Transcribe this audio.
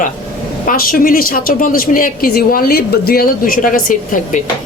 500 মিলি, 750 মিলি, 1 KG, only 2200 টাকা set থাকবে।